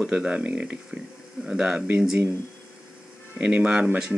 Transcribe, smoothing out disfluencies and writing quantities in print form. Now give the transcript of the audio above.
ته دا magnetic field، دا benzene NMR machine.